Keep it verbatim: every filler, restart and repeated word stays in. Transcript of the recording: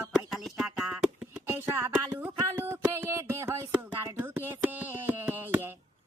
পঁয়তাল্লিশ টাকা। এইসব আলু খালু খেয়ে দেহ সুগার ঢুকেছে।